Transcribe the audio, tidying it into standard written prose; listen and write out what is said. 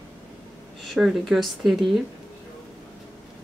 Şöyle göstereyim.